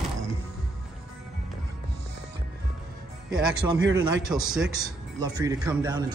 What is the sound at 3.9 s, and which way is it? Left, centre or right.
Speech, centre.